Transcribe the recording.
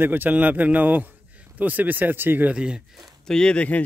देखो चलना फिरना हो तो उससे भी सेहत ठीक हो जाती है। तो ये देखें।